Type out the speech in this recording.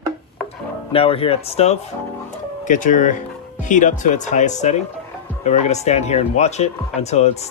Now we're here at the stove. Get your heat up to its highest setting, and we're gonna stand here and watch it until it's